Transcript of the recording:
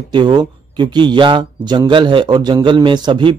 सकते हो, क्योंकि यह जंगल है और जंगल में सभी।